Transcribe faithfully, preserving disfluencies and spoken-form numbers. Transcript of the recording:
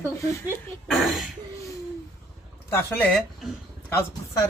তো আসলে কাজ স্যার।